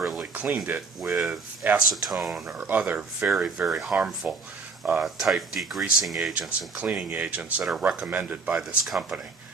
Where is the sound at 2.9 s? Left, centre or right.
Centre.